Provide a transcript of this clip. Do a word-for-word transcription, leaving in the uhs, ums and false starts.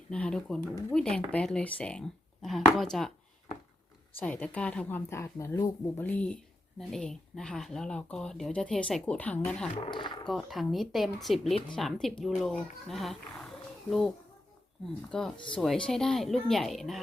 นะคะทุกคนอุ้ยแดงแป๊ดเลยแสงนะคะ ก็จะ ใส่ตะกร้าทำความสะอาดเหมือนลูกบลูเบอรี่นั่นเองนะคะ แล้วเราก็เดี๋ยวจะเทใส่คุถังกันค่ะ ก็ถังนี้เต็ม สิบ ลิตร สามสิบ ยูโรนะคะ ลูก ก็สวยใช้ได้ลูกใหญ่นะคะ